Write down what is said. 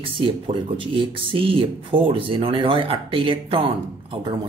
XeF4 এর করছি। XeF4 জেননের হয় 8টা ইলেকট্রন আউটার।